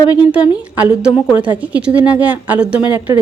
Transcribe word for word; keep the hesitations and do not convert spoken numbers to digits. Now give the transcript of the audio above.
তবে কিন্তু আমি আলুর দমও করে থাকি। কিছুদিন আগে আলুর দমের একটা।